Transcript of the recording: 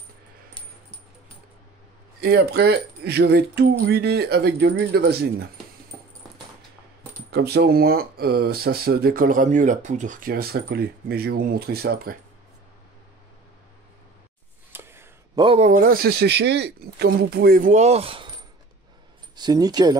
Et après, je vais tout huiler avec de l'huile de vaseline. Comme ça, au moins, ça se décollera mieux la poudre qui restera collée. Mais je vais vous montrer ça après. Bon, ben voilà, c'est séché. Comme vous pouvez voir, c'est nickel.